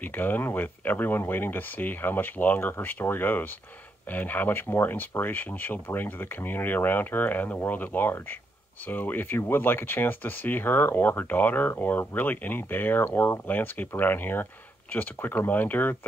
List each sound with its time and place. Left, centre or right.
0.0 s speech: left